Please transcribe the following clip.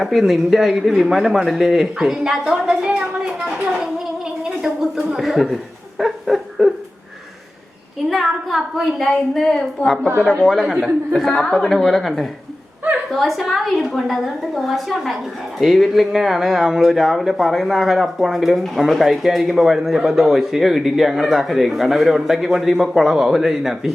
അപ്പൊ നിന്റെ ഐഡിയ വിമാനമാണല്ലേ? അതില്ലാത്തോണ്ടല്ലേ ഞങ്ങൾ ഇതിനകത്ത് ഇങ്ങനെ ഇങ്ങനെ ഇങ്ങനെ ഇട്ട് കുത്തുന്നത്. ഇന്ന് ആർക്കും അപ്പം ഇല്ല. ഇന്ന് അപ്പത്തിന്റെ കോലം കണ്ടേ, അപ്പത്തിന്റെ കോലം കണ്ടേ. ദോശമാവ് ഇരിപ്പുണ്ട്, അതുകൊണ്ട് ദോശ ഉണ്ടാക്കി തരാം. ഈ വീട്ടിൽ ഇങ്ങനെയാണ്, നമ്മൾ രാവിലെ പറയുന്ന ആഹാരം അപ്പമാണെങ്കിലും നമ്മൾ കഴിക്കാതിരിക്കുമ്പോൾ വരുന്ന ചിലപ്പോൾ ദോശയോ ഇഡ്ഡലിയോ അങ്ങനത്തെ ആഹാരമായിരിക്കും. കാരണം ഇവർ ഉണ്ടാക്കിക്കൊണ്ടിരിക്കുമ്പോൾ കുളമാവില്ല ഇതിനകത്ത്.